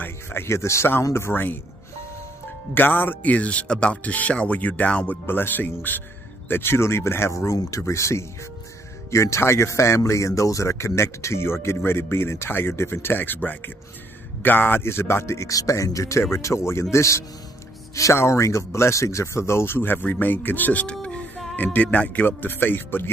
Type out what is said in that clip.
I hear the sound of rain. God is about to shower you down with blessings that you don't even have room to receive. Your entire family and those that are connected to you are getting ready to be an entire different tax bracket. God is about to expand your territory. And this showering of blessings are for those who have remained consistent and did not give up the faith, but